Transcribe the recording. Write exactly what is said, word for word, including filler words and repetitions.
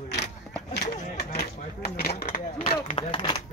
Max Piper, you know that? Yeah.